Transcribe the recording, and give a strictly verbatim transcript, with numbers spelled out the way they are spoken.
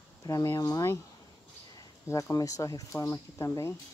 Pra minha mãe, já começou a reforma aqui também.